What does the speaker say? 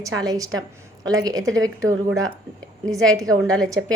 చాలా ఇష్టం. అలాగే ఎదుటి వ్యక్తులు కూడా నిజాయితీగా ఉండాలని చెప్పి.